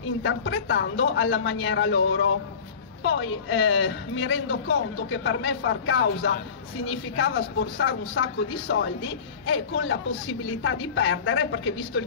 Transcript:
Interpretando alla maniera loro. Poi mi rendo conto che per me far causa significava sborsare un sacco di soldi e con la possibilità di perdere, perché visto il